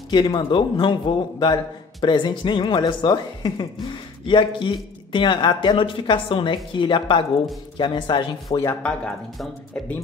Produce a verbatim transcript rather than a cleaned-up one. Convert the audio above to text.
Que ele mandou, não vou dar presente nenhum, olha só. E aqui tem a, até a notificação, né, que ele apagou, que a mensagem foi apagada. Então é bem